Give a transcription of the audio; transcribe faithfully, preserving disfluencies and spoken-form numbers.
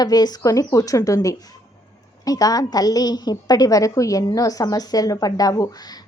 వేసుకొని కూర్చుంటుంది. ఇక తల్లి, ఇప్పటి వరకు ఎన్నో సమస్యలను పడ్డావు.